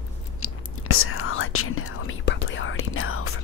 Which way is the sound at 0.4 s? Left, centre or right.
Left.